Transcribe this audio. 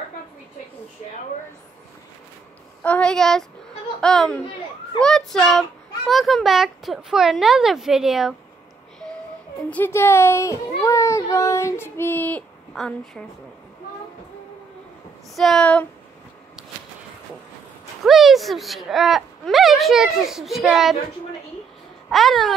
About to be taking showers. Oh, hey guys. What's up? Welcome back for another video. And today we're going to be on trampoline. So please subscribe. Make sure to subscribe. Don't you want to eat? Add a